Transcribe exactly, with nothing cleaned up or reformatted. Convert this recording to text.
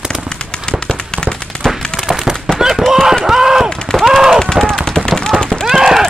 One, ho! Ho!